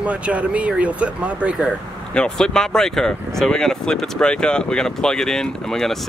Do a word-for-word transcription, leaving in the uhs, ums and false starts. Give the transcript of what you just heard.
Much out of me or you'll flip my breaker. You're gonna flip my breaker. So we're gonna flip its breaker, we're gonna plug it in, and we're gonna see.